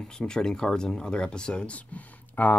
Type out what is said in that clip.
some trading cards in other episodes.